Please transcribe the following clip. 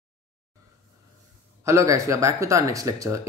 Hello guys, we are back with our next lecture.